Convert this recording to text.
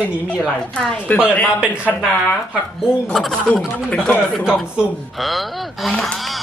ในนี้มีอะไร ใช่ เปิดมาเป็นคะน้าผักบุ้ง กล่องสุ่มเป็นกล่อง เป็นกล่องสุ่ม อะไรอ่ะ?